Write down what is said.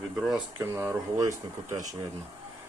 Відростки на роголиснику теж видно.